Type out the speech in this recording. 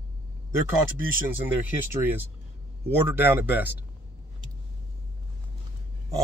Their contributions and their history is watered down at best.